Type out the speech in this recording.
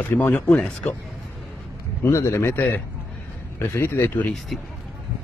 Patrimonio UNESCO, una delle mete preferite dai turisti.